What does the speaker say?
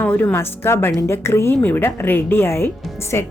ഒരു Musca ബണ്ണിന്റെ cream ഇവിടെ റെഡിയായി.